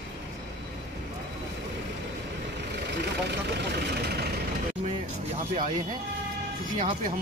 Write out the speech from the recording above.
में यहाँ पे आए हैं क्योंकि यहाँ पे हम।